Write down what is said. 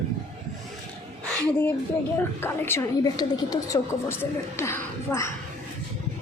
এদিকে ব্যাগের কালেকশন, এই ব্যাগটা দেখি তো চোখও পড়ছে ব্যাগটা, বাহ।